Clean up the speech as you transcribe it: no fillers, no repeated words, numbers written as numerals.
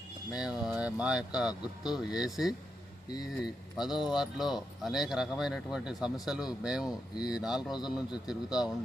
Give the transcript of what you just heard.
మేము మా యొక్క గుర్తు ఏసీ. ఈ 10వ వార్డులో అనేక రకమైనటువంటి సమస్యలు మేము ఈ 4 రోజుల నుంచి తిరుగుతూ.